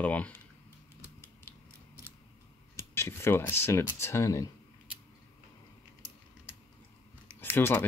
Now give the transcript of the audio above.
Another one. Actually feel that cylinder turning. It feels like